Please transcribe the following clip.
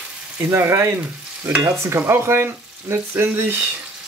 Innereien. So, die Herzen kommen auch rein, letztendlich.